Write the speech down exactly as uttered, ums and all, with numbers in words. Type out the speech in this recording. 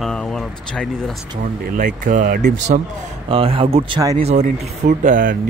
Uh, one of the Chinese restaurant like uh, dim sum, uh, have good Chinese Oriental food and.